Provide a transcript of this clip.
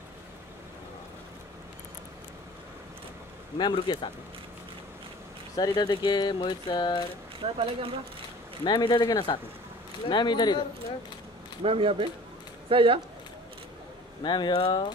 Ma'am रुकिए साथ में। सर इधर देखिए, मोहित सर। सर पहले कैमरा। मैम इधर देखिए ना साथ में। मैम इधर इधर। मैम यहाँ पे। सर यहाँ। मैम यो।